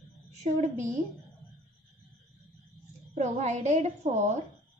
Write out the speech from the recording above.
Should be provided for.